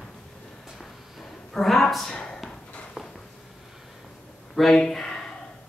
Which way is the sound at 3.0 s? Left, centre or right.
Centre.